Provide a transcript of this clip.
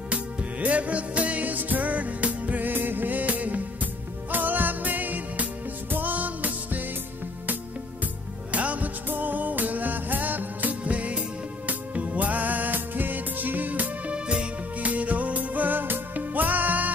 Everything is turning gray. All I made is one mistake. How much more will I have to pay? Why can't you think it over? Why?